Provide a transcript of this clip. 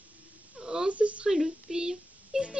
Oh, ce serait le pire. Ici.